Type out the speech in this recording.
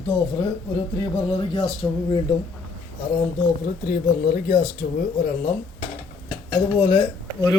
Offer ഒരു 3 burner gas stove വീണ്ടും. ആറാമത്തെ offer 3 burner gas stove ഒരെണ്ണം. അതുപോലെ ഒരു